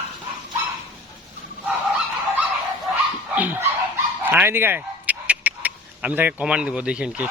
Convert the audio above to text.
আয় এদিকে আয়। আমি তাকে কমান্ড দিব, দেখেন কি।